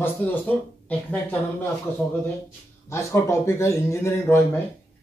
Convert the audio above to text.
नमस्ते दोस्तों, टेकमैक चैनल में आपका स्वागत है। आज का टॉपिक है इंजीनियरिंग ड्राइंग में।